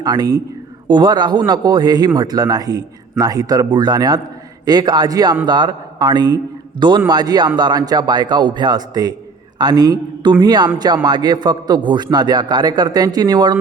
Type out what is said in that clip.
आणि उभं राहू नको हेही म्हटलं नाही. नाहीतर बुलढाण्यात एक आजी आमदार आणि दोन माजी आमदारांच्या बायका उभ्या असते आणि तुम्ही आमच्या मागे फक्त घोषणा द्या. कार्यकर्त्यांची निवडणूक.